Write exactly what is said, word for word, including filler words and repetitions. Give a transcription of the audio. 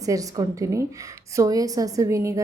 ಸೇರಿಸ್ಕೊತೀನಿ. Soya sauce, vinegar.